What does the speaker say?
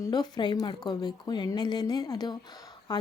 Fry ಮಾಡ್ಕೋಬೇಕು ಎಣ್ಣೆಲೇ ಅದು.